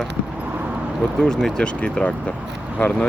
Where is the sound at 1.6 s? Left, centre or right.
Centre.